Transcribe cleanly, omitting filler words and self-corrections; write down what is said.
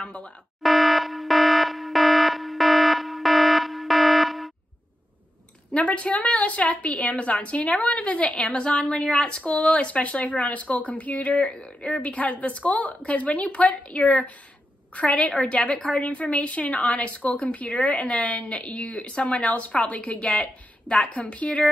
Below. Number 2 on my list would have to be Amazon. So you never want to visit Amazon when you're at school, especially if you're on a school computer, because when you put your credit or debit card information on a school computer, and then someone else probably could get that computer.